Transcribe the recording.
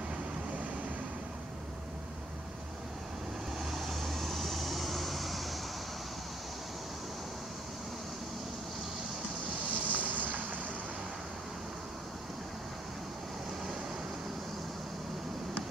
(no speech)